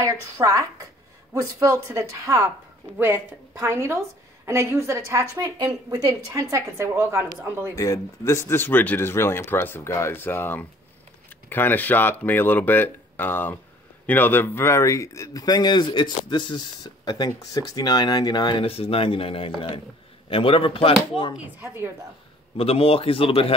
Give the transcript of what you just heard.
Track was filled to the top with pine needles, and I used that attachment, and within 10 seconds they were all gone. It was unbelievable. Yeah, this Ridgid is really impressive, guys. Kind of shocked me a little bit. You know, the thing is, this is, I think, $69.99, and this is $99.99. And whatever platform. The Milwaukee's heavier though. But the Milwaukee's a little bit